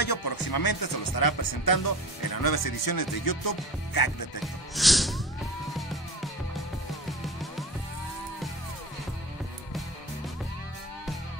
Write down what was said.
Próximamente se lo estará presentando en las nuevas ediciones de YouTube Hack Detector.